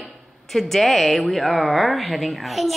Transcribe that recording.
Today we are heading out.